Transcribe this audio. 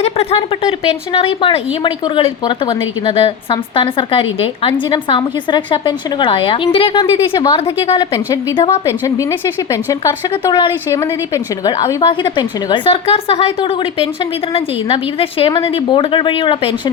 പ്രധാനപ്പെട്ട ഒരു പെൻഷൻ അറിയിപ്പാണ് ഈ മണിക്കൂറുകളിൽ പുറത്തു വന്നിരിക്കുന്നത്. സംസ്ഥാന സർക്കാരിന്റെ അഞ്ചിനം സാമൂഹ്യ സുരക്ഷാ പെൻഷനുകളായ ഇന്ദിരാഗാന്ധി ദേശീയ വാർദ്ധക്യകാല പെൻഷൻ, വിധവാ പെൻഷൻ, ഭിന്നശേഷി പെൻഷൻ, കർഷക തൊഴിലാളി ക്ഷേമനിധി പെൻഷനുകൾ, അവിവാഹിത പെൻഷനുകൾ, സർക്കാർ സഹായത്തോടുകൂടി പെൻഷൻ വിതരണം ചെയ്യുന്ന വിവിധ ക്ഷേമനിധി ബോർഡുകൾ വഴിയുള്ള പെൻഷൻ.